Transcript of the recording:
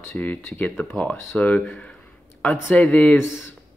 to get the pass. So I'd say there's